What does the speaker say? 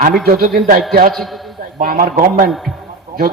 আমি যতদিন দায়িত্বে আছি বা আমার গভর্নমেন্ট।